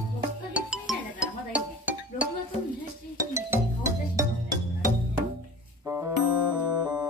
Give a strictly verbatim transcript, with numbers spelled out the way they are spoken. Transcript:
ろっかげつ以内だからまだいいね。ろくがつのじゅうしちにちに顔写真撮ったやつがある。